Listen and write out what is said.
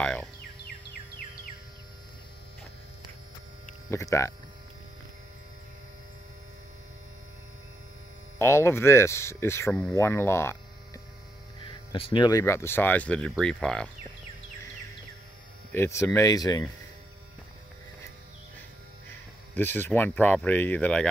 Look at that. All of this is from one lot. That's nearly about the size of the debris pile. It's amazing. This is one property that I got.